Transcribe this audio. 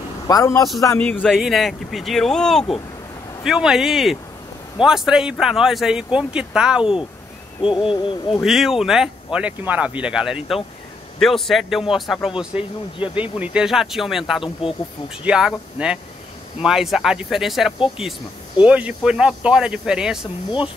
Para os nossos amigos aí, né, que pediram: Hugo, filma aí, mostra aí pra nós aí como que tá o rio, né? Olha que maravilha, galera. Então, deu certo de eu mostrar pra vocês num dia bem bonito. Ele já tinha aumentado um pouco o fluxo de água, né? Mas a diferença era pouquíssima. Hoje foi notória a diferença,